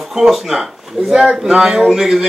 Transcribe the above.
Of course not. Exactly. 9-year-old niggas.